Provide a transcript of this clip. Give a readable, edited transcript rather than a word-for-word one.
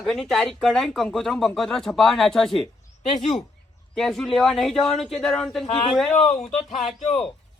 લગ્નની તારીખ કઢાઈને કંકોત્રો બંકોત્રો છપાવવા નાખ્યો છે. તે શું? તે શું લેવા નહીં જવાનું છે દરવાન તને કીધું હે? થાક્યો હું તો, થાક્યો.